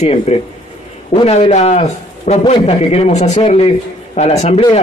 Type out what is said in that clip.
Siempre. Una de las propuestas que queremos hacerle a la Asamblea.